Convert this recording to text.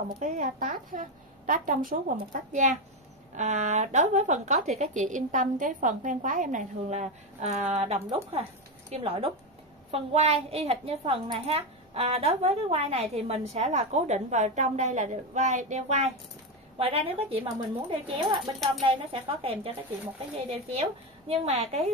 Một cái tát ha, tát trong suốt và một tát da. Đối với phần cót thì các chị yên tâm, cái phần khoen khóa em này thường là đồng đúc ha, kim loại đúc. Phần quai y hệt như phần này ha. Đối với cái quai này thì mình sẽ là cố định vào trong đây là vai đeo vai. Ngoài ra nếu các chị mà mình muốn đeo chéo á, bên trong đây nó sẽ có kèm cho các chị một cái dây đeo chéo. Nhưng mà cái